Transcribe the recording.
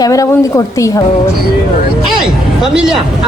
ক্যামেরাবন্দি করতেই হবে। Hey, familia.